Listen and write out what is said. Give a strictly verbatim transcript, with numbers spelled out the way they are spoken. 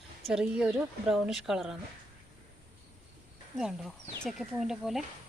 ചെറിയൊരു ബ്രൗണിഷ് കളറാണ്. ഇത് കണ്ടോ, ചെക്കിപ്പൂവിന്റെ പോലെ.